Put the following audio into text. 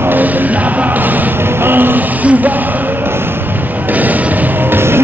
Là-bas, un cheval.